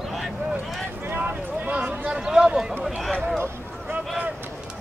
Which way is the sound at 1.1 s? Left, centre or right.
Right.